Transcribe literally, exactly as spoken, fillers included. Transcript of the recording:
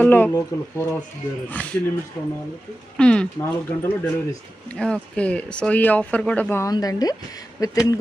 Local four hours city limits లో ఉన్న వాళ్ళకి నాలుగు గంటలు డెలివరీ ఇస్తాం. ఓకే, సో ఈ ఆఫర్ కూడా బాగుందండి. With in.